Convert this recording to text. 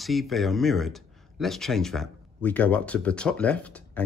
See they are mirrored. Let's change that. We go up to the top left and